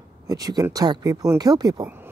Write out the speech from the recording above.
that you can attack people and kill people.